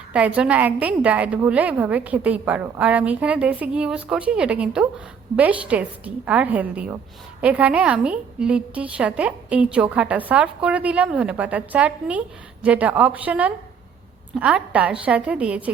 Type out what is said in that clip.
তাই জন্য একদিন ডায়েট ভুলে এভাবে খেতেই পারো। আর আমি এখানে দেশি ঘি ইউজ করছি, যেটা কিন্তু বেশ টেস্টি আর হেলদিও। এখানে আমি লিট্টির সাথে এই চোখাটা সার্ভ করে দিলাম, ধনেপাতার চাটনি যেটা অপশনাল, আর তার সাথে দিয়েছি।